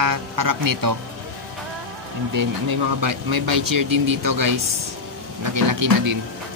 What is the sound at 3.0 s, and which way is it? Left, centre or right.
Speech, right.